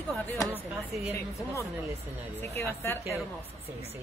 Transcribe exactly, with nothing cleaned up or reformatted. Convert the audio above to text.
Arriba del escenario. Somos casi diez Sí, un montón. músicos en el escenario. Así que va a estar que, hermoso. Sí, sí.